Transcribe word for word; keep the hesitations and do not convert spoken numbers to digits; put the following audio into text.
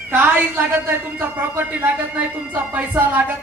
काहीच लागत नाही, तुमचा प्रॉपर्टी लागत नाही, तुमचा पैसा लागत.